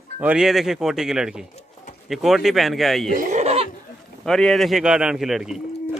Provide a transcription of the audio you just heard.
और ये देखिए कोटी की लड़की, ये कोटी पहन के आई है। और ये देखिए गार्डन की लड़की।